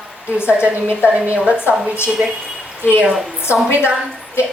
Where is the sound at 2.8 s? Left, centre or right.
Left.